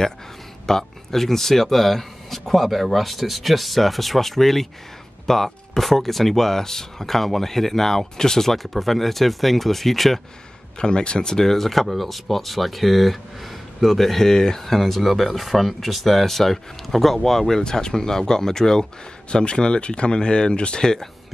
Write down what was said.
But as you can see up there, it's quite a bit of rust. It's just surface rust really, but before it gets any worse, I kind of want to hit it now, just as like a preventative thing for the future. Kind of makes sense to do it. There's a couple of little spots like here, a little bit here, and there's a little bit at the front just there. So I've got a wire wheel attachment that I've got on my drill, so I'm just going to literally come in here and just hit.